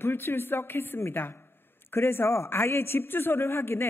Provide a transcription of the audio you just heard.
불출석했습니다. 그래서 아예 집 주소를 확인해.